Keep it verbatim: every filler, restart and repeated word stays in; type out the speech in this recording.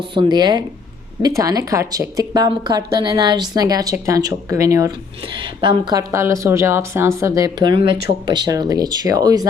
Olsun diye bir tane kart çektik. Ben bu kartların enerjisine gerçekten çok güveniyorum. Ben bu kartlarla soru cevap seansları da yapıyorum ve çok başarılı geçiyor. O yüzden